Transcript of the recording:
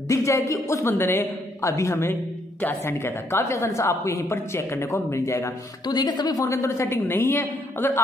दिख जाए कि उस बंदे ने अभी हमें क्या सेंड किया था। काफी आसानी से आपको यहीं पर चेक करने को मिल जाएगा। तो देखिए सभी फोन के अंदर सेटिंग नहीं है, अगर।